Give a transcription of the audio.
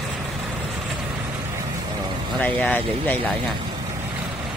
Ở đây giữ dây lại nè.